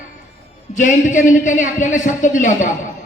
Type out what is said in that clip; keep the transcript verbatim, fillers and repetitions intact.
जयंतीच्या निमित्ताने आपल्याला शब्द दिला होता.